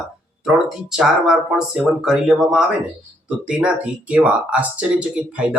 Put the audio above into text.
3થી 4 વાર પણ સેવન કરી લેવામાં આવે ને, તો તેનાથી કેવા આશ્ચર્યચકિત ફાયદા.